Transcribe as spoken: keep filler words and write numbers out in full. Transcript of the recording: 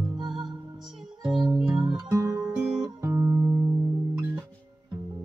빠진다면.